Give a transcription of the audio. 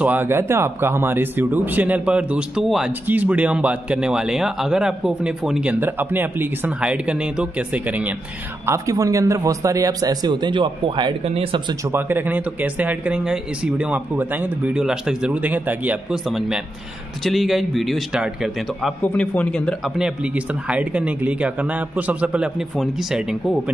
स्वागत है आपका हमारे इस YouTube channel पर। दोस्तों आज की इस वीडियो में हम बात करने वाले हैं, अगर आपको अपने फ़ोन के अंदर अपने एप्लीकेशन हाइड करने हैं तो कैसे करेंगे। आपके फ़ोन के अंदर बहुत सारे ऐप्स ऐसे होते हैं जो आपको हाइड करने हैं, सबसे छुपा के रखने हैं, तो कैसे हाइड करेंगे इसी वीडियो में आपको बताएंगे। तो वीडियो लास्ट तक जरूर देखें ताकि आपको समझ में आए। तो चलिए guys video start करते हैं। तो आपको अपने फ़ोन के अंदर अपने एप्लीकेशन हाइड करने के लिए क्या करना है, आपको सबसे पहले अपने फ़ोन की सेटिंग को ओपन